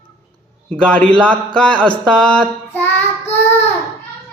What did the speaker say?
गाडीला काय असतात? चाक.